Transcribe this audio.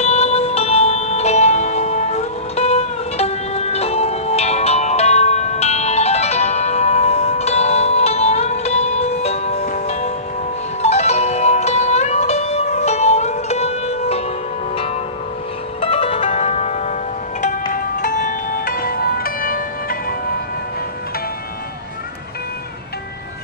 (no speech)